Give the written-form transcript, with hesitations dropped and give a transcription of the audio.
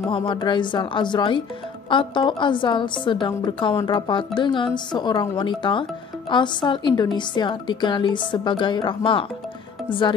Muhammad Raizal Azrai atau Azal sedang berkawan rapat dengan seorang wanita asal Indonesia dikenali sebagai Rahma.